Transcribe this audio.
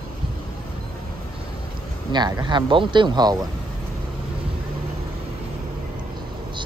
Ngày có 24 tiếng đồng hồ à.